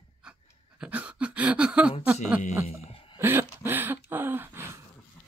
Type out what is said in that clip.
옳지.